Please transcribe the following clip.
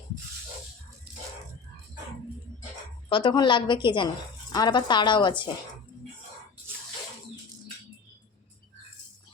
কতক্ষণ লাগবে কে জানে, আমার আবার তাড়াও আছে।